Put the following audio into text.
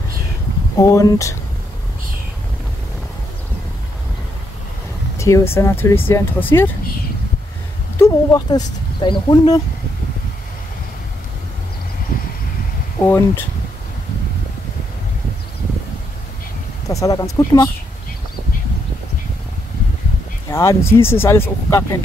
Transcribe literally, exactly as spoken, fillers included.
Und Theo ist da natürlich sehr interessiert. Du beobachtest deine Hunde und das hat er ganz gut gemacht. Ja, du siehst, es ist alles auch gar kein